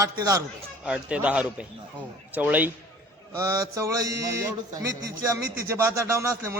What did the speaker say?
8 ते 10 रुपये. 8 ते 10 रुपये. हो. चवळई? चवळई, मेथीचे बाजार डाऊन असल्यामुळे.